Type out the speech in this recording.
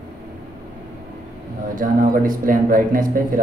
जाना होगा display and brightness पे, फिर।